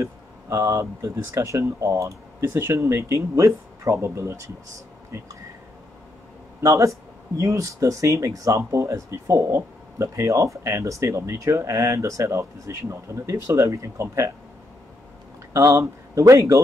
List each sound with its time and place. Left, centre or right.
0.0 s speech: right
6.6 s speech: right
15.5 s speech: right